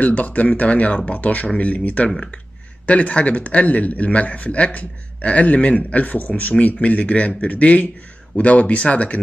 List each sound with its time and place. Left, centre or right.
0.0 s a man's voice: left